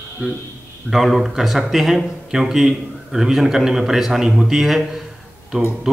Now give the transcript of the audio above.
Download कर सकते हैं, क्योंकि रिवीजन करने में परेशानी होती है। तो।